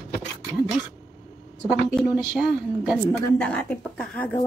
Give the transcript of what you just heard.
Yan guys. Sobrang pino na siya. Maganda ang ating pagkakagawa.